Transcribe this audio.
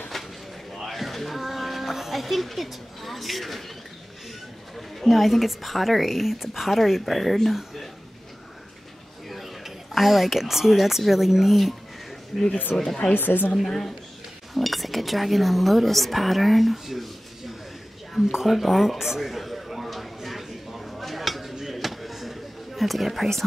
I think it's plastic. No, I think it's pottery. It's a pottery bird. I like it too. That's really neat. Maybe we could see what the price is on that. It looks like a dragon and lotus pattern. And cobalt. I have to get a price on.